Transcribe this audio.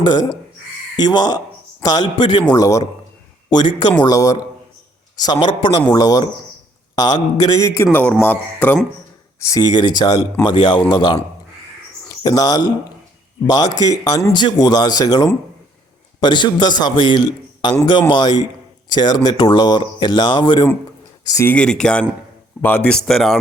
ഇവ താല്പര്യമുള്ളവർ, ഒരുക്കമുള്ളവർ, സമർപ്പണമുള്ളവർ, ആഗ്രഹിക്കുന്നവർ മാത്രം സ്വീകരിച്ചാൽ മതിയാവുന്നതാണ്. എന്നാൽ ബാക്കി 5 കൂദാശകളും പരിശുദ്ധ സഭയിൽ അംഗമായി ചേർന്നിട്ടുള്ളവർ എല്ലാവരും സ്വീകരിക്കാൻ ബാധ്യസ്ഥരാണ്.